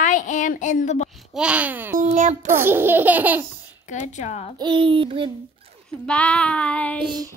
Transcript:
I am in the Yeah. Good job. Bye.